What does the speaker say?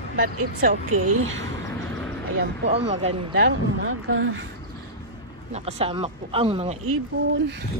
But it's okay. Ayan po ang magandang umaga. Nakasama ko ang mga ibon.